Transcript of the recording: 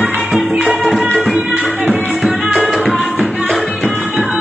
En el cielo camina de medio lado, así camina.